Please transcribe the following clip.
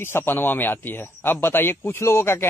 सपनवा में आती है। अब बताइए, कुछ लोगों का कहना।